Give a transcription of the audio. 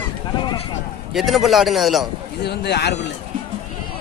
எத்தனை பல்லு ஆடுன்னு அதெல்லாம்? இது வந்து 6 பல்லு.